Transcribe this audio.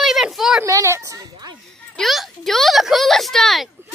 Only been 4 minutes. Do the coolest stunt.